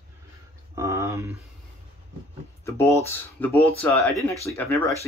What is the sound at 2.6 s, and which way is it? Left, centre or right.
Speech, centre.